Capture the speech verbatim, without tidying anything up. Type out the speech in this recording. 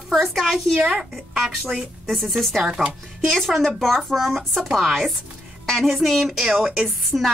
First guy here, actually, this is hysterical. He is from the Barf Room Supplies, and his name, ew, is Snyder.